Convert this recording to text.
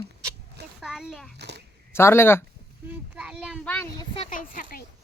ते चालल्या. चारले का? चालल्या, बांधले सकाळी सकाळी.